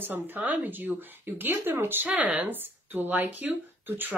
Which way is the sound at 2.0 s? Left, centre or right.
Right.